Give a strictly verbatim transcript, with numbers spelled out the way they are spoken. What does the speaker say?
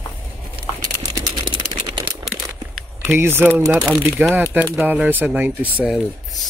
Hazelnut, ang bigat, ten dollars and ninety cents.